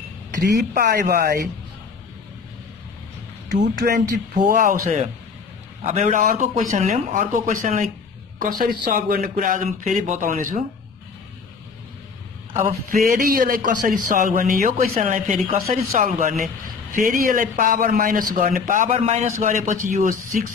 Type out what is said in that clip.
3 pi by 224 आउँछ यो। अब एउटा अर्को क्वेसन ल्याउँ। अर्को क्वेसनलाई कसरी सल्भ गर्ने कुरा आज म फेरि बताउने छु। अब फेरि यसलाई कसरी सल्भ गर्ने, यो क्वेसनलाई फेरि कसरी सल्भ गर्ने, फेरि यसलाई पावर माइनस गर्ने, पावर माइनस गरेपछि यो 6।